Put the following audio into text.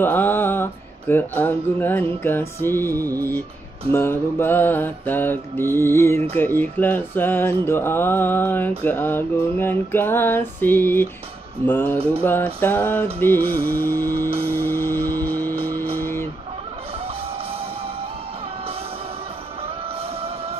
Doa, keagungan kasih merubah takdir. Keikhlasan doa, keagungan kasih merubah takdir.